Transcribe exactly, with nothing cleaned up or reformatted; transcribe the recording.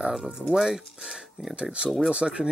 Out of the way. You can take this little wheel section.